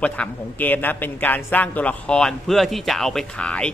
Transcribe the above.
ปถัมภ์ของเกมนะเป็นการสร้างตัวละครเพื่อที่จะเอาไปขาย